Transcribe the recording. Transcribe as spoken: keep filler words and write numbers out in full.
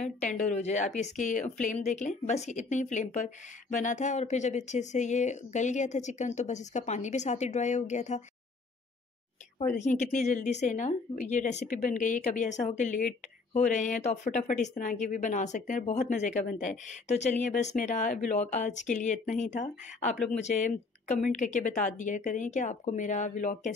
Tender हो जाए। आप इसकी फ्लेम देख लें, बस ये इतनी ही फ्लेम पर बना था। और फिर जब अच्छे से ये गल गया था चिकन तो बस इसका पानी भी साथ ही ड्राई हो गया था। और देखिए कितनी जल्दी से ना ये रेसिपी बन गई है। कभी ऐसा हो कि लेट हो रहे हैं तो आप फटाफट इस तरह की भी बना सकते हैं और बहुत मज़े का बनता है। तो चलिए बस मेरा व्लॉग आज के लिए इतना ही था। आप लोग मुझे कमेंट करके बता दिया करें कि आपको मेरा व्लॉग कैसा।